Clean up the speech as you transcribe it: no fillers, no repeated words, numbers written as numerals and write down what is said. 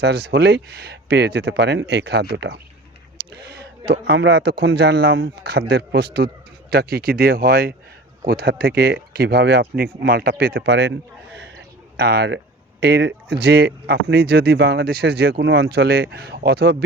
Search হলেই পেয়ে যেতে পারেন এই খাদ্যটা। তো আমরা এতক্ষণ জানলাম খাদ্যের প্রস্তুতটা কী কী দিয়ে হয়, কোথা থেকে কিভাবে আপনি মালটা পেতে পারেন, আর এর যে আপনি যদি বাংলাদেশের যে কোনো অঞ্চলে অথবা।